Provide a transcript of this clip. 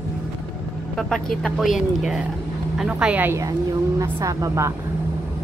Papakita ko yan. Ano kaya yan? Yung nasa baba.